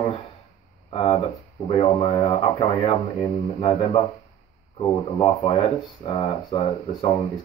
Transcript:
That will be on my upcoming album in November called Life Hiatus. So the song is